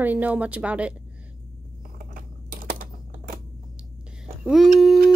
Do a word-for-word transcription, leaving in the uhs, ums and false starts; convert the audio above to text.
Really know much about it. Mm.